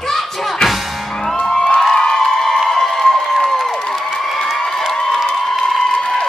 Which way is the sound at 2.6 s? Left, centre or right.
Centre.